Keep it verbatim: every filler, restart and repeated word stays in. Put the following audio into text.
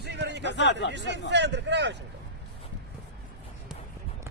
Біжи, Вероніка, в центр, Назад, Влад, назад. біжи в центр, Кравченко.